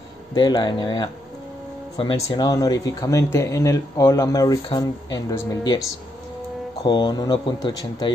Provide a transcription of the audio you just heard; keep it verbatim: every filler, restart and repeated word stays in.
De la N B A. Fue mencionado honoríficamente en el All-American en dos mil diez. Con uno punto ochenta y